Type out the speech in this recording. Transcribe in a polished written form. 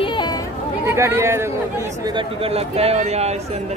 Ticket ये है देखो, 20 रुपये का टिकट लगता है और यहाँ इससे अंदर।